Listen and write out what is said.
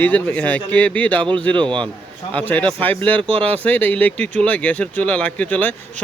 হ্যাঁ, KB001। আচ্ছা, এটা 5 লেয়ার করা আছে। এটা ইলেকট্রিক চুলা, গ্যাসের চুলা, লাকড়ি চুলায়।